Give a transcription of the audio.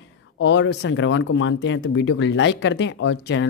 और शंकर भगवान को मानते हैं तो वीडियो को लाइक कर दें और चैनल।